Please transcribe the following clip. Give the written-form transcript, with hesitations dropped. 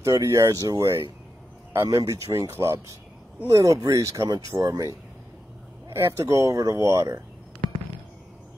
30 yards away. I'm in between clubs. Little breeze coming toward me. I have to go over the water.